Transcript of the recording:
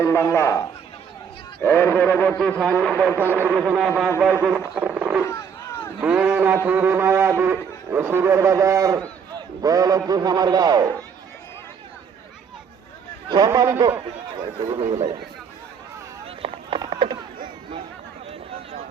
বাংলা। এর পরবর্তী 4 নম্বর স্থানের ঘোষণা 5 2 নাথুরি মায়া শিবের বাজার জয়লক্ষ্মী খামারগাঁও। সম্মানিত।